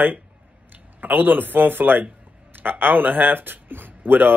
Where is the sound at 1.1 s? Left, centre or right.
Right.